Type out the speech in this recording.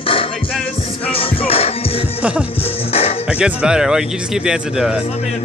Like, that is so cool. It gets better. Wait, you just keep dancing to it.